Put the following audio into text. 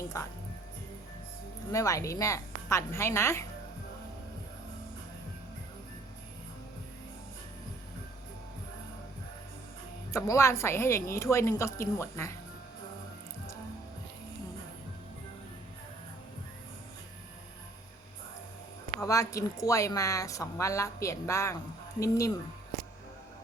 ก่อน ไม่ไหวดิแม่ปั่นให้นะ แต่เมื่อวานใส่ให้อย่างนี้ถ้วยนึงก็กินหมดนะ เพราะว่ากินกล้วยมา2 วันละเปลี่ยนบ้าง นิ่มๆ